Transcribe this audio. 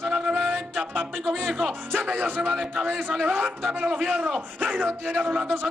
La revencha, Papico viejo, se medio se va de cabeza, levántamelo los fierros, ahí lo tiene Rolando.